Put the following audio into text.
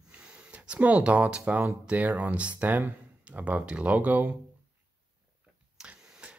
Small dot found there on stem above the logo.